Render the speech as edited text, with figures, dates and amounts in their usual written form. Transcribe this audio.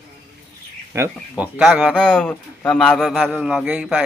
ଆଉ ପକ୍କା ଘର, ମାର୍ବଲ ଫାର୍ବଲ ଲଗେଇକି।